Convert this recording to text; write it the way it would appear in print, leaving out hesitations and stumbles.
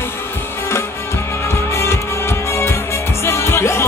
เส้นเลือด